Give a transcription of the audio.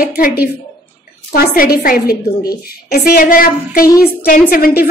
cos 35 लिख दूंगी। ऐसे ही अगर आप कहीं tan 75।